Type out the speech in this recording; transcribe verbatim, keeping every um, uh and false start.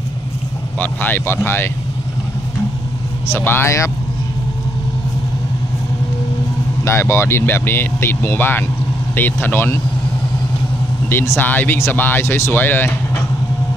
ปลอดภัยปลอดภัย สบายครับ ได้บ่อดินแบบนี้ติดหมู่บ้านติดถนน ดินทรายวิ่งสบายสวยๆเลย